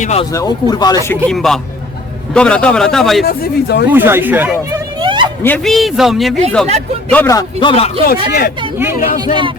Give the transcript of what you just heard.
Nieważne, o kurwa, ale się gimba. Dobra, dobra, dawaj. Nas nie widzą. Buziaj się. Nie widzą, nie widzą. Dobra, dobra, chodź, nie. My razem.